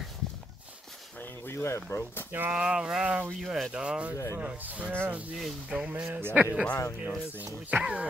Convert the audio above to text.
Man, where you at, bro? Yeah, bro, where you at, dog? Where you at, you know what I'm saying? Yeah, you dumbass. We out here wild, you know what I'm saying? What you doing?